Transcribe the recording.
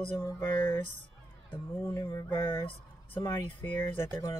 In reverse, the moon in reverse. Somebody fears that they're going to